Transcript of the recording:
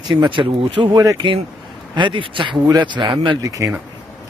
يتم تلوثه، ولكن هذه في التحولات العامة اللي كاينه.